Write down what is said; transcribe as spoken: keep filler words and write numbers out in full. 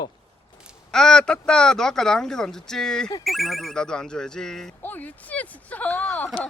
아, 땄다. 너 아까 나 한 개도 안 줬지? 나도 나도 안 줘야지. 어, 유치해 진짜.